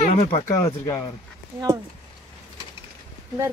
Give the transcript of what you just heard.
எல்லாமே பக்கா வச்சிருக்காங்க.